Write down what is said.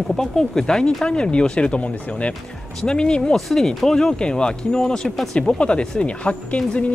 コパ航空第2ターミナル利用していると思うんですよね。ちなみにもうすでに搭乗券は昨日の出発地ボゴタですでに発券済みに。